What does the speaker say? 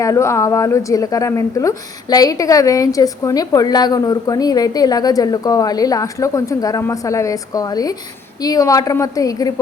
ఆవాలు, జీలకర్ర, మెంతులు లైట్గా వేయించేసుకొని పొడిలాగా నూరుకొని ఇవైతే ఇలాగ జల్లుకోవాలి. లాస్ట్లో కొంచెం గరం మసాలా వేసుకోవాలి. ఈ వాటర్ మొత్తం.